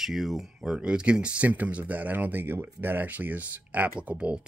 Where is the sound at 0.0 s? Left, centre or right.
Centre.